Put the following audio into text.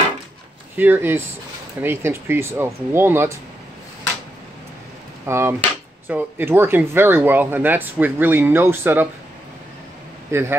Here is an 1/8 inch piece of walnut. So it's working very well, and that's with really no setup. It